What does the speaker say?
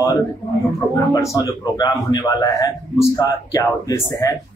और जो परसों जो प्रोग्राम होने वाला है उसका क्या उद्देश्य है।